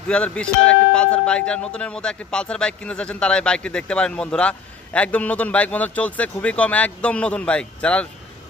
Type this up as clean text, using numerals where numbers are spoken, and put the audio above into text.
2020 সালের একটি Pulsar bike, যারা নতুনের মধ্যে একটি পালসার বাইক কিনতে চাচ্ছেন তারা এই বাইকটি দেখতে পারেন বন্ধুরা। একদম নতুন বাইক বন্ধুরা, চলছে খুবই কম, একদম নতুন বাইক। যারা